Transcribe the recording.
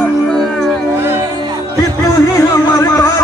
कि तू ही हमर।